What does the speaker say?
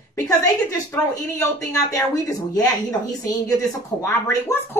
Because they could just throw any old thing out there. We just, well, yeah, you know, he's saying you're just cooperating. What's